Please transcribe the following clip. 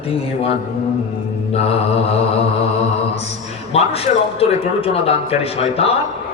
والناس। মানুষের অন্তরে প্ররোচনা দানকারী শয়তান।